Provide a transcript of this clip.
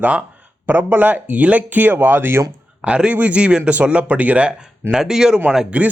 தான் பிரபல இலக்கியவாதியும் அறிவுஜீவி என்று சொல்லப்படுகிற நடிகருமான கிரீஷ்.